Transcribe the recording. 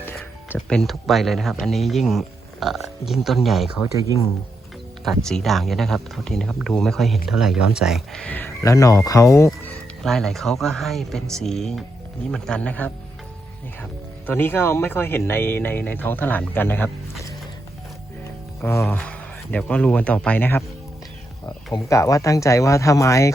จะเป็นทุกใบเลยนะครับ อันนี้ยิ่งต้นใหญ่เขาจะยิ่ง กัดสีด่างเยอะนะครับโทษทีนะครับดูไม่ค่อยเห็นเท่าไหร่ย้อนแสง แล้วหน่อเขา ลายไหลเขาก็ให้เป็นสีนี้เหมือนกันนะครับ นี่ครับ ตัวนี้ก็ไม่ค่อยเห็นในท้องตลาดเหมือนกันนะครับ ก็ เดี๋ยวก็รู้กันต่อไปนะครับ ผมกะว่าตั้งใจว่าถ้าไม้